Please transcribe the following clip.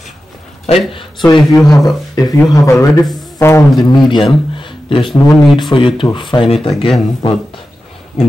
Right? So if you have already found the median, there's no need for you to find it again, but in